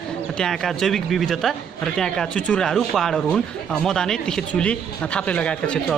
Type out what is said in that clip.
त्यहाँका जैविक विविधता र त्यहाँका चुचुराहरू, पहाडहरू हुन्। मदाने, तिखेचुली, थाप्ले लगायतका क्षेत्रहरू।